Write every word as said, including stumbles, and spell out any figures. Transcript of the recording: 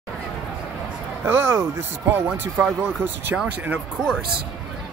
Hello, this is Paul, one two five Roller Coaster Challenge, and of course,